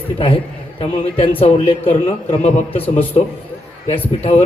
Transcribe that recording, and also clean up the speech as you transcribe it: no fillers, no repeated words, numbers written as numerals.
आहेत, त्यामुळे मी त्यांचा उल्लेख करणं क्रमप्राप्त समजतो. व्यासपीठावर.